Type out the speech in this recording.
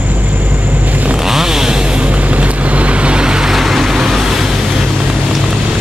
(no speech)